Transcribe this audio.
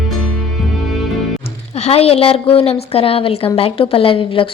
Hi ಎಲ್ಲರಿಗೂ ನಮಸ್ಕಾರ, welcome back to Pallavi vlogs.